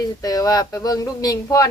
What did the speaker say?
เตอว่าไปเบิ่งลูกนิงพ่อ